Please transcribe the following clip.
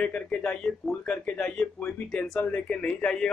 करके जाइए, कूल करके जाइए, कोई भी टेंशन लेके नहीं जाइएगा।